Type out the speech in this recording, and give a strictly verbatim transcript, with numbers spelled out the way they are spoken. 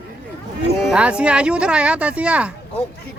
ตาเสียอายุเท่าไหร่ครับตาเสีย หกสิบ